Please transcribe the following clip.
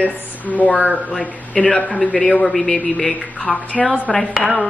This more like in an upcoming video where we maybe make cocktails, but I found